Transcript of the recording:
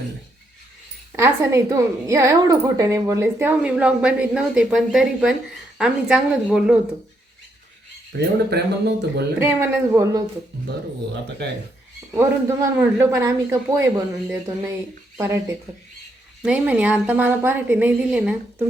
असं नाही, तू एवढं खोटं नाही बोललेस. तेव्हा मी ब्लॉग बनवीत नव्हते, पण तरी पण आम्ही चांगलंच बोललो होतो. पण एवढं प्रेमानं नव्हतं बोललं. प्रेमानेच बोललो होतो. बरं, आता काय? वरून तुम्हाला म्हटलो पण आम्ही का पोहे बनवून देतो, नाही पराठे तर नाही म्हणे. आता मला पराठे नाही दिले ना तुम्ही.